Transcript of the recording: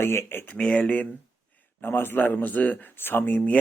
Etmeyelim. Namazlarımızı samimiyet.